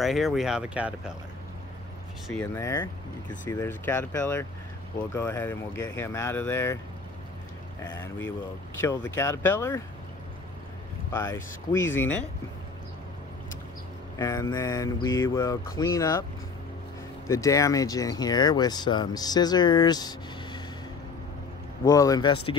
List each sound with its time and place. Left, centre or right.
0.0 s speech: centre
2.2 s speech: centre
7.8 s speech: centre
11.1 s speech: centre
14.1 s speech: centre
17.3 s speech: centre
21.8 s speech: centre